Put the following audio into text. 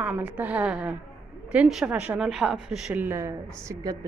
عملتها تنشف عشان الحق افرش السجاد.